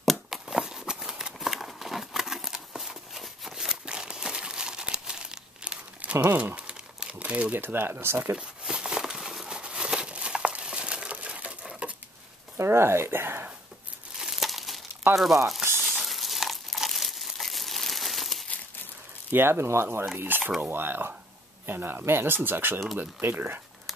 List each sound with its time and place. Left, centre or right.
0.0 s a sound: centre
6.5 s crumpling: centre
7.5 s speech: right
8.4 s crumpling: centre
12.5 s speech: right
14.1 s crumpling: centre
15.1 s sizzle: centre
15.8 s crumpling: centre
19.3 s speech: right